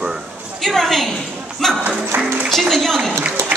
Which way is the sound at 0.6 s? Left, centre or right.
Centre.